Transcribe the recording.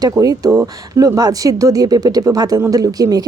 করি। তো ভাত সিদ্ধ দিয়ে পেঁপে টেপে ভাতের মধ্যে লুকিয়ে মেখে।